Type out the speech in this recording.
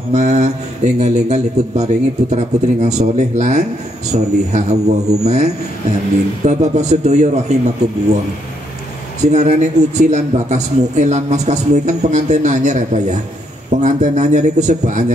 Enggal-enggal dipun paringi putra-putri ingkang soleh lan solihah. Allahumma amin. Bapak-bapak sedaya rahimakumullah. Sing arane Uci lan Bakasmu lan Mas Kasmu kan pengantin anyar ya Pak ya. Pengantin anyar iku sebab.